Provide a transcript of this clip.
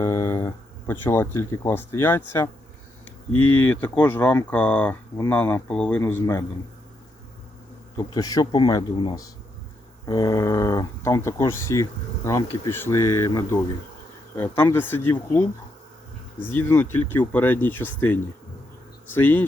Почала тільки класти яйця. І також рамка, вона наполовину з медом. Тобто, що по меду у нас? Там також всі рамки пішли медові. Там, де сидів клуб, з'їдено тільки у передній частині. Все інше.